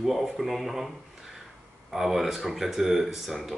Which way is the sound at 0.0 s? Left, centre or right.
Centre.